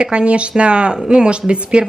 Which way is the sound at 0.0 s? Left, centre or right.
Right.